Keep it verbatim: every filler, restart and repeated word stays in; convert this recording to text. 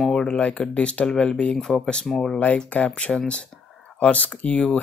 Mode like a digital well-being, focus mode, live captions, or you.